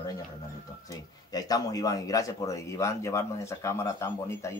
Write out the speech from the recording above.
Fernandito. Sí. Y ahí estamos, Iván, y gracias por Iván llevarnos esa cámara tan bonita ahí.